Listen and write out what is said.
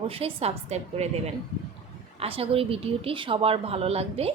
অবশ্যই সাবস্ক্রাইব করে দেবেন। আশা করি ভিডিওটি সবার ভালো লাগবে।